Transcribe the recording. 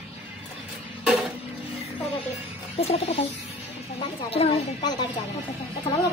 30 kilo कितने खाई? पहले।